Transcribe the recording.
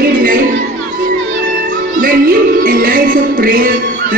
Life, when live a life of prayer.